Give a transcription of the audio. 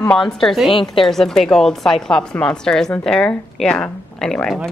Monsters, Inc., there's a big old Cyclops monster, isn't there? Yeah. Anyway.